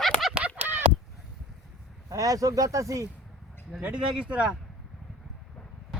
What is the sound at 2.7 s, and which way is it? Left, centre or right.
Speech, right.